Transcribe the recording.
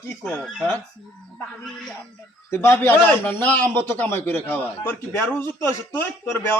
কি কো? হ্যাঁ। তে ভাবি আর আমরা না, আমরা তো কামাই করে খাওয়াই। তোর কি বেরো যুক্ত হয়েছে তুই? তোর।